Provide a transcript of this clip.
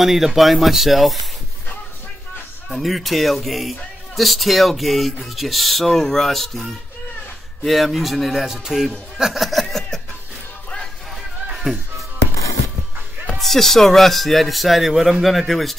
Money to buy myself a new tailgate. This tailgate is just so rusty. Yeah, I'm using it as a table. It's just so rusty. I decided what I'm going to do is